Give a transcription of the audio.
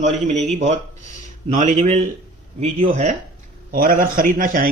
Knowledge मिलेगी, बहुत knowledgeable video है। और अगर ख़रीदना चाहेंगे।